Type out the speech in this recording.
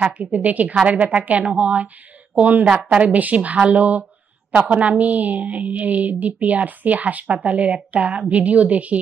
থাকি, তো দেখি ঘাড়ের ব্যথা কেন হয়, কোন ডাক্তার বেশি ভালো। তখন আমি এই ডিপিআরসি হাসপাতালের একটা ভিডিও দেখি।